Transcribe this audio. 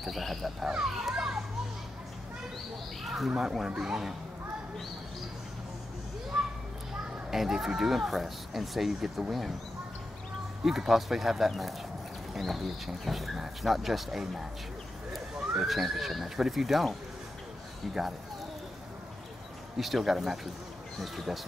Because I have that power. You might want to be in it. And if you do impress and say you get the win, you could possibly have that match and it'd be a championship match. Not just a match, but a championship match. But if you don't, you got it. You still got a match with Mr. Destiny.